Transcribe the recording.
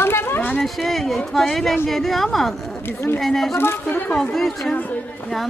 Yani itfaiyeyle geliyor ama bizim enerjimiz kırık olduğu için yani.